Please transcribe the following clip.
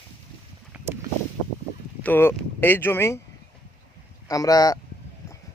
তো এই জমি আমরা।